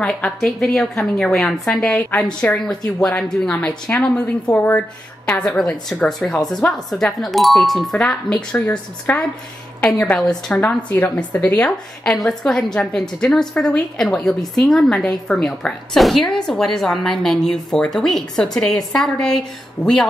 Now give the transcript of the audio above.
My update video coming your way on Sunday. I'm sharing with you what I'm doing on my channel moving forward as it relates to grocery hauls as well. So definitely stay tuned for that. Make sure you're subscribed and your bell is turned on so you don't miss the video. And let's go ahead and jump into dinners for the week and what you'll be seeing on Monday for meal prep. So here is what is on my menu for the week. So today is Saturday. We all